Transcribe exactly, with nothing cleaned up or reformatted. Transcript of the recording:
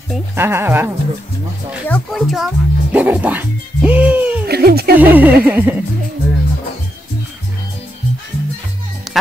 Sí. Ajá, abajo. Yo con short. ¿De verdad?